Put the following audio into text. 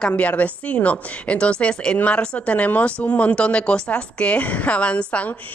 cambiar de signo. Entonces, en marzo tenemos un montón de cosas que avanzan.